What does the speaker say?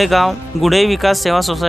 गाव गुढे विकास सेवा सोसायटी.